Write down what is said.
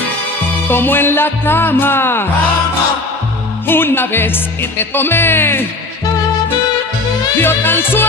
Tomo en la cama, una vez que te tomé, yo tan suave.